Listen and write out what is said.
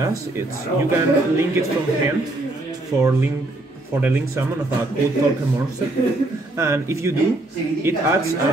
It's you can link it from hand for the link summon of a Codetalker monster, and if you do, it adds